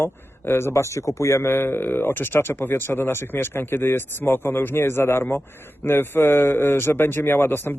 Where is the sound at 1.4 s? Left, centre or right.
Left.